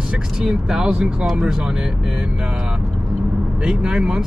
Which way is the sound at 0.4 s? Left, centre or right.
Centre.